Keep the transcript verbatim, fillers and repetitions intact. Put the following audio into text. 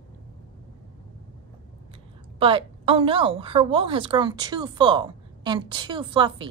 But, oh no, her wool has grown too full and too fluffy.